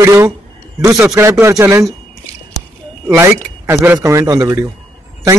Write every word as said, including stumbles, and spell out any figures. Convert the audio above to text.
Video. Do subscribe to our channel, like as well as comment on the video. Thank.